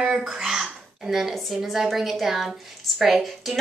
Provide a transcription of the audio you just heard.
Crap. And then as soon as I bring it down, spray.